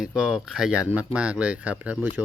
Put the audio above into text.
ก็ขยันมากๆเลยครับท่านผู้ชม